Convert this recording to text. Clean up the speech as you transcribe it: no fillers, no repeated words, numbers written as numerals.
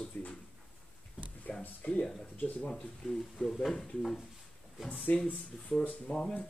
Becomes clear, but I just wanted to go back to that since the first moment.